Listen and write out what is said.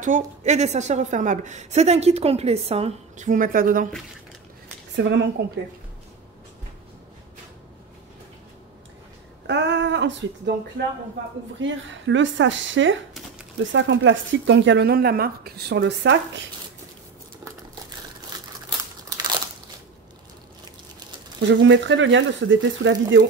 Et des sachets refermables. C'est un kit complet, ça, hein, qui vous mettent là-dedans. C'est vraiment complet. Ensuite, donc là, on va ouvrir le sachet, le sac en plastique. Donc, il y a le nom de la marque sur le sac. Je vous mettrai le lien de ce DP sous la vidéo.